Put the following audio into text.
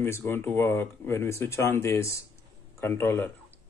Is going to work when we switch on this controller.